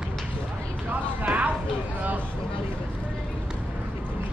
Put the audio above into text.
Not even.